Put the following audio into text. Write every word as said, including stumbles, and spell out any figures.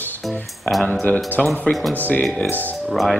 And the tone frequency is right.